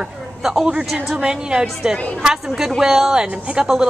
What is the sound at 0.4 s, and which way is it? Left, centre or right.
A man's voice, centre.